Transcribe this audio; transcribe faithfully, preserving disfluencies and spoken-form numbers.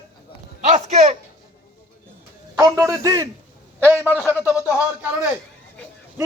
আজকে পনেরোটি দিন এই মানুষ একতাবদ্ধ হওয়ার কারণে।